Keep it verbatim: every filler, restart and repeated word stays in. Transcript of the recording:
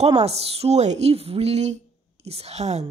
Come and swear if really his hand.